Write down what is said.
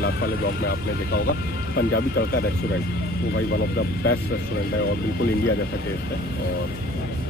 Last वाले blog में आपने देखा होगा पंजाबी तड़का रेस्टोरेंट, वो भाई one of the best restaurant है और बिल्कुल इंडिया जैसा टेस्ट है। और